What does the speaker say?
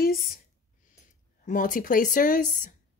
Multiplacers.